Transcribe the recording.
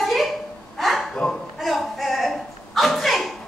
Hein? Non. Alors, entrez.